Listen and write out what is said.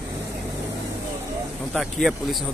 Então tá aqui a Polícia.